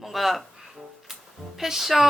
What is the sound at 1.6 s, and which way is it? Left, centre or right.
Music, centre.